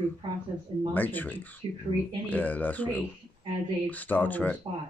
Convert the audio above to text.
Process and mantra Matrix. to create any Yeah, that's real. place as a power Star Trek. spot.